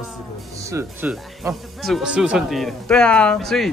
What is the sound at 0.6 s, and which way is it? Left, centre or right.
Speech, centre.